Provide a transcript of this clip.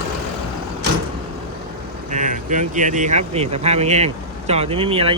เครื่องเกียร์ดีครับนี่สภาพแห้งๆจอดที่ไม่มีอะไร